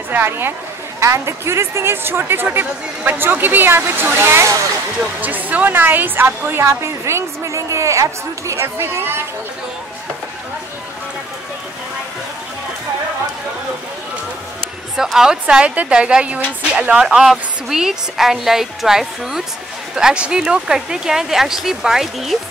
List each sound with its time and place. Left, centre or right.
0.1 s a woman's voice: right
15.0 s a woman's voice: centre